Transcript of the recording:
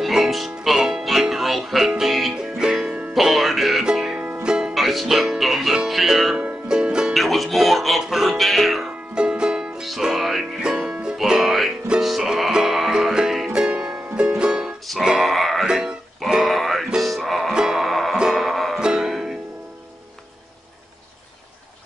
Most of my girl had departed. I slept on the chair. There was more of her there. Side by side. Side by side.